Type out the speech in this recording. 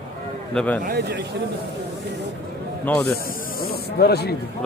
لبان. عادي 20. نوع ده؟ ده رشيدي.